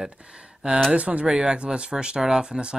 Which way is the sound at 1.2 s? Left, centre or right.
Centre.